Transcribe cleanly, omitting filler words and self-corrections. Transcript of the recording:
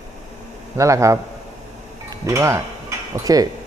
นั่นแหละครับ ดีมาก โอเค